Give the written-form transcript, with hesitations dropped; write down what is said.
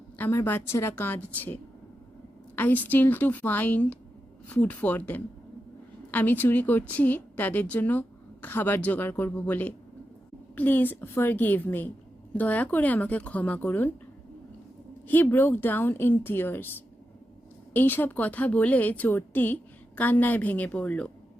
আমার বাচ্চারা কাঁদছে। I steal to find food for them. আমি চুরি করছি তাদের জন্য খাবার জোগাড় করব বলে। Please forgive me. দয়া করে আমাকে ক্ষমা করুন। He broke down in tears. এইসব কথা বলে চোরটি কান্নায় ভেঙে পড়ল।